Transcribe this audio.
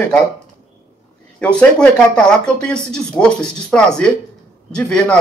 Recado. Eu sei que o recado tá lá porque eu tenho esse desgosto, esse desprazer de ver.